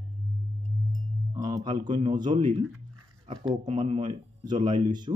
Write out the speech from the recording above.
ভালকৈ নজ্বলিল, আকৌ অকণমান মই জ্বলাই লৈছোঁ।